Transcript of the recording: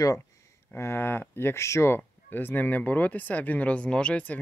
Що якщо з ним не боротися, він розмножується.